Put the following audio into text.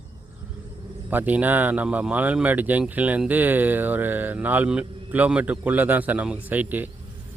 பார்த்திங்கன்னா நம்ம மணல்மேடு ஜங்ஷன்லேருந்து ஒரு 4 கிலோமீட்டருக்குள்ளே தான் சார் நமக்கு சைட்டு.